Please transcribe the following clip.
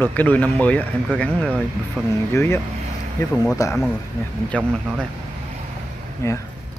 Được cái đuôi 50 á, em có gắn rồi phần dưới á, dưới phần mô tả mọi người nha, bên trong là nó đây nha.